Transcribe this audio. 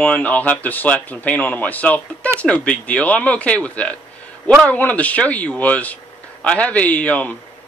One, I'll have to slap some paint on it myself, but that's no big deal. I'm okay with that. What I wanted to show you was I have a